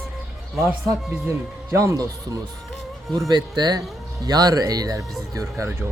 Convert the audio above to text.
Varsak bizim can dostumuz. Gurbette yar eyler bizi diyor Karacaoğlan.